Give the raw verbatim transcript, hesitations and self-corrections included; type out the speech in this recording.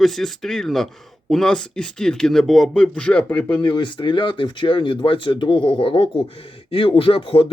Стрільна, у нас і стільки не було. Ми б вже припинили стріляти в червні двадцять другого року і вже б ходили.